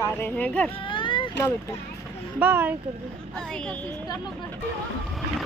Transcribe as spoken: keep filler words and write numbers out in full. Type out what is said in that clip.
जा रहे हैं घर ना बेटू, बाय कर दो।